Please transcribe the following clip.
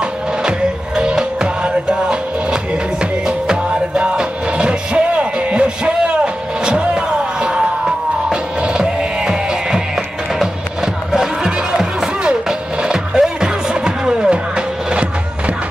Karda, gerisi karda. Yaşa, yaşa, çal. Kalitenin adresi Elgin Stüdyo.